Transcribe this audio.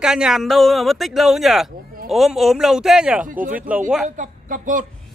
Ca Nhàn đâu mà mất tích lâu nhỉ? Ốm lâu thế nhỉ? Covid lâu quá. Cặp cột.